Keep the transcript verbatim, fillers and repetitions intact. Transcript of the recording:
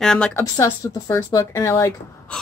And I'm like obsessed with the first book, and I like